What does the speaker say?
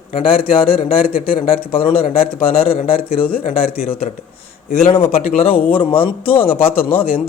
2006, 2008, 2011, 2016, 2020, 2022. இதில் நம்ம பர்டிகுலராக ஒவ்வொரு மந்த்தும் அங்கே பார்த்துருந்தோம். அது எந்த